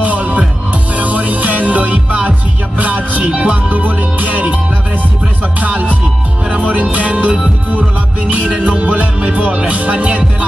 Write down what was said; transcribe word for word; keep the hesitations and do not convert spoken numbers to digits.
Oltre. Per amore intendo i baci, gli abbracci, quando volentieri l'avresti preso a calci. Per amore intendo il futuro, l'avvenire, non voler mai porre a niente la